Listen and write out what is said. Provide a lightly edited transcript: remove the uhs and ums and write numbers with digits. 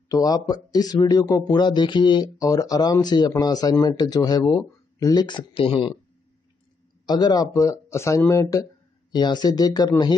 तो आप इस वीडियो को पूरा देखिए और आराम से अपना असाइनमेंट जो है वो लिख सकते हैं। अगर आप असाइनमेंट यहाँ से देखकर नहीं